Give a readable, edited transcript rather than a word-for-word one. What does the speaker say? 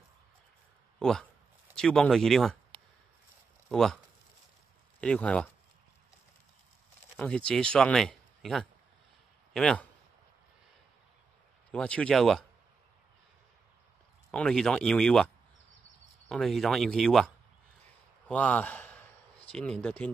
有啊，手摸落去你看，有无？你有看无？拢是结霜呢，你看有没有？有啊，手遮有啊，摸落去怎样有啊？摸落去怎样去有啊？哇，今年的天。